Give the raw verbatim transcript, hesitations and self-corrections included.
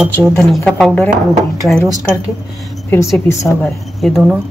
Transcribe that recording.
और जो धनिया का पाउडर है वो भी ड्राई रोस्ट करके फिर उसे पीसा हुआ है। ये दोनों।